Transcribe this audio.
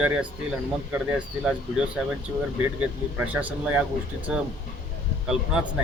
असतील, हनुमंत कडदे असतील, आज BDO साहेबांची वगैरे भेट घेतली. प्रशासनाला या गोष्टीचं कल्पनाच नाही.